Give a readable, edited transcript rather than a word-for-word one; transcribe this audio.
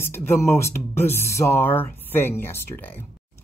The most bizarre thing yesterday.